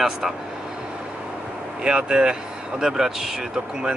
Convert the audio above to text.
Miasta. Jadę odebrać dokumenty.